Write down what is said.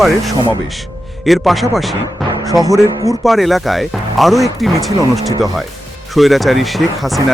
সমাবেশ। এর পাশাপাশি শহরের কুরপাড় এলাকায় আরও একটি মিছিল অনুষ্ঠিত হয়। স্বৈরাচারী শেখ হাসিনার।